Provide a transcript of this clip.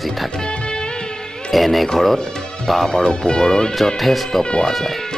থাকে। এনে ঘৰত তাপ আৰু পোহৰৰ যথেষ্ট পোৱা যায়।